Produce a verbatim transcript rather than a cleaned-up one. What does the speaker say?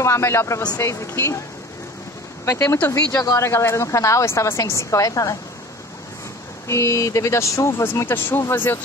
Filmar melhor pra vocês aqui. Vai ter muito vídeo agora, galera, no canal. Eu estava sem bicicleta, né? E devido às chuvas, muitas chuvas, eu